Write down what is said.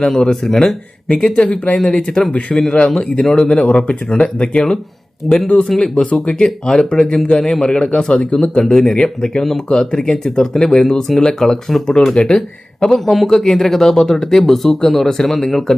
എന്ന് പറയുന്ന സിനിമയാണ്. മികച്ച അഭിപ്രായം നേടിയ ചിത്രം വിഷുവിനറാന്ന് ഇതിനോടും തന്നെ ഉറപ്പിച്ചിട്ടുണ്ട്. എന്തൊക്കെയാണ് വരും ദിവസങ്ങളിൽ ബസൂക്കയ്ക്ക് ആലപ്പുഴ ജിംഖാനയെ മറികടക്കാൻ സാധിക്കുമെന്ന് കണ്ടു തന്നെ അറിയാം. എന്തൊക്കെയാണ് നമുക്ക് കാത്തിരിക്കാൻ ചിത്രത്തിന്റെ വരും ദിവസങ്ങളിലെ കളക്ഷൻ റിപ്പോർട്ടുകൾക്കായിട്ട്. അപ്പം മമ്മൂക്ക കേന്ദ്ര കഥാപാത്രത്തെ ബസൂക്ക എന്ന് പറയുന്ന സിനിമ നിങ്ങൾ.